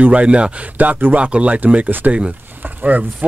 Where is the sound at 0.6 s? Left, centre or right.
Right.